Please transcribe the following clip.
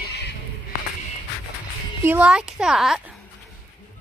You like that?